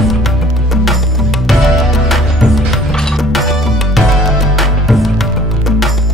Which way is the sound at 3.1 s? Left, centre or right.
Centre.